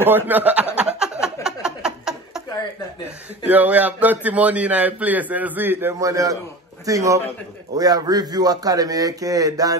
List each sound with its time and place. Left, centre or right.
0.0 s speech: right
0.9 s a sound: centre
3.4 s a man's voice: right
5.9 s a man's voice: right
7.7 s a man's voice: right